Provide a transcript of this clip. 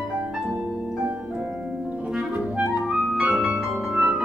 (no speech)